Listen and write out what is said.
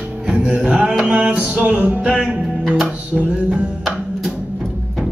En el alma solo tengo soledad.